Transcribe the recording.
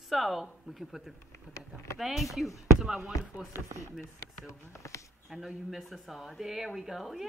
So we can put that down. Thank you to my wonderful assistant, Miss Silver. I know you miss us all. There we go.